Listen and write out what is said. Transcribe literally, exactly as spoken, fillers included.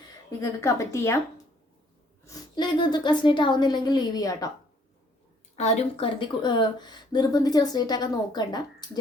നിങ്ങൾക്ക് കമൻറ്റ് ചെയ്യാം. ഇല്ല, നിങ്ങൾക്ക് റെസനേറ്റ് ആവുന്നില്ലെങ്കിൽ ലീവ് ചെയ്യാം കേട്ടോ. ആരും കരുതി കു- ഏഹ് നിർബന്ധിച്ച് റെസനേറ്റ് ആക്കാൻ നോക്കണ്ട.